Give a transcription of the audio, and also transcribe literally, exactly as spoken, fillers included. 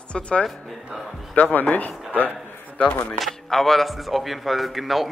Zurzeit? Nee, darf man nicht. Darf man nicht? Darf, darf man nicht. Aber das ist auf jeden Fall genau.